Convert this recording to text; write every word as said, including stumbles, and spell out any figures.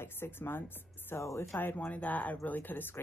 Like six months. So if I had wanted that, I really could have scraped.